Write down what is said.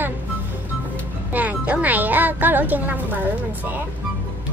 Nè, chỗ này á, có lỗ chân lông bự, mình sẽ.